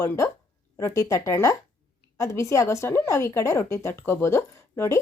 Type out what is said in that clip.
ರೊಟ್ಟಿ ತಟ್ಟೋಣ. ಅದು ಬಿಸಿ ಆಗೋಷ್ಟರಲ್ಲಿ ನಾವು ಈ ಕಡೆ ರೊಟ್ಟಿ ತಟ್ಕೋಬೋದು ನೋಡಿ.